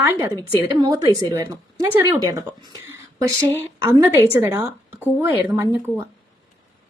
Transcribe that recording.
അകത്ത് മിക്സ് ചെയ്തിട്ട് മുഖത്ത് തേച്ച് തരുമായിരുന്നു. ഞാൻ ചെറിയ കുട്ടിയായിരുന്നു അപ്പോൾ. പക്ഷേ അന്ന് തേച്ചതെടാ കൂവയായിരുന്നു, മഞ്ഞക്കൂവ.